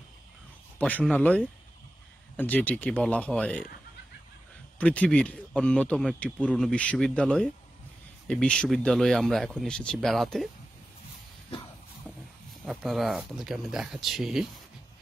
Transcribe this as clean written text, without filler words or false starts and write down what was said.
উপাসনালয়, যেটিকে বলা হয় পৃথিবীর অন্যতম একটি পুরনো বিশ্ববিদ্যালয়। এই বিশ্ববিদ্যালয়ে আমরা এখন এসেছি বেড়াতে। আপনাদেরকে আমি দেখাচ্ছি।